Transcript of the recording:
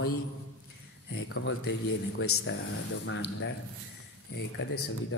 Ecco, a volte viene questa domanda. Ecco, adesso vi do